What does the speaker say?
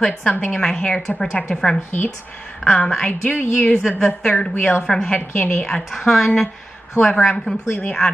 Put something in my hair to protect it from heat. I do use the third wheel from Headkandy a ton. However, I'm completely out